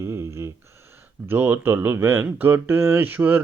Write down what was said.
జ్యోతులు Venkateswara.